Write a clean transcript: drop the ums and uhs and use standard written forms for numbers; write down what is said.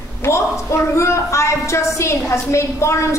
What or who I have just seen has made Barnum's